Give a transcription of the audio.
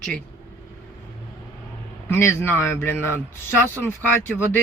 Не знаю, блін. А зараз он в хаті води.